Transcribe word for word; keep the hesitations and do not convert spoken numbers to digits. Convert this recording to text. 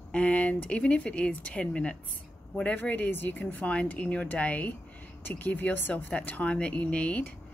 And even if it is ten minutes, whatever it is you can find in your day to give yourself that time that you need.